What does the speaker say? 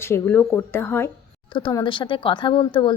সেগুলোও করতে হয়। তো তোমাদের সাথে কথা বলতে বলতে।